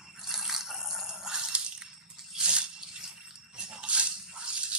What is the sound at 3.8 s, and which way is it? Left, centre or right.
Toothbrush, right.